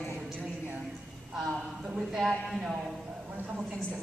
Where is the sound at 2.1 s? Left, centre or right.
Centre.